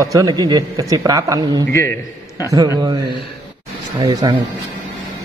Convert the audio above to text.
Aja niki nggih kecipratan iki. Nggih. Saya sangat.